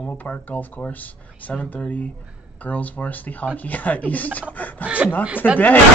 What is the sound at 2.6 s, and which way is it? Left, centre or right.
A man's voice, left.